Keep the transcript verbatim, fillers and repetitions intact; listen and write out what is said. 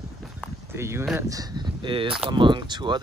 The unit is among two other.